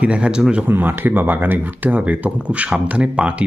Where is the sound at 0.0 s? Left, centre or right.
Centre.